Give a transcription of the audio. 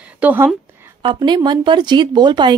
तो हम अपने मन पर जीत बोल पाएंगे।